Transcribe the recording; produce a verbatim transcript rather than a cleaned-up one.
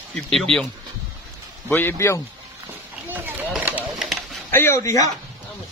Ibyong. Boy Ibyong. Ayaw diha.